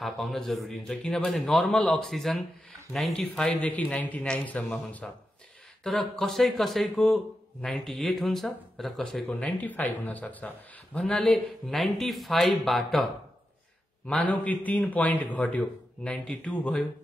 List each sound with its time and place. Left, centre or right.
0.0 s speech: centre
3.4 s a man's voice: centre
9.0 s a man's voice: centre
11.0 s speech: centre
14.2 s a man's voice: left